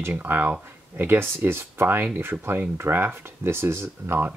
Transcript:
Isle, I guess, is fine if you're playing draft. This is not